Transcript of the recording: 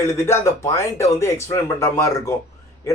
எழுதிட்டு அந்த பாயிண்ட்டை வந்து எக்ஸ்பிளைன் பண்ணுற மாதிரி இருக்கும்.